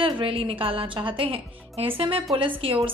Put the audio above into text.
Rally निकालना चाहते हैं। ऐसे में पुलिस की ओर।